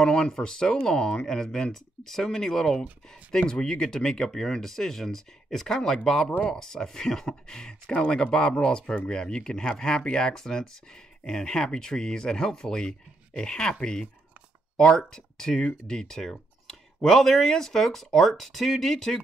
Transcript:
On for so long and has been so many little things where you get to make up your own decisions. It's kind of like Bob Ross, I feel. It's kind of like a Bob Ross program. You can have happy accidents and happy trees and hopefully a happy R2-D2. Well, there he is, folks. R2-D2.